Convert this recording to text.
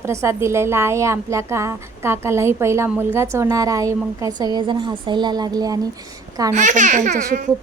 प्रसाद दिलेला आहे. आपल्या काकालाही पहिला मुलगाच होणार आहे. मग काय सगळेजण हसायला लागले आणि कान्हा पण त्यांच्याशी खूप.